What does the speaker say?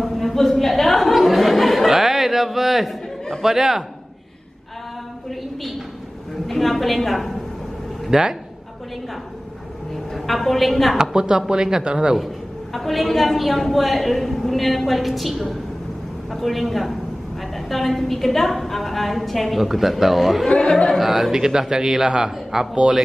Nervous pula dah. Hey, nervous. Apa dia? Pulut inti dengan apa lenggang. Dan? Apa lenggang? Apa lenggang? Apa tu apa lenggang tak nak tahu. Apa lenggang yang buat guna kuali kecil tu. Apa lenggang? Tak tahu, nanti pergi Kedah cari. Aku tak tahu. Nanti Kedah carilah ha. Apa.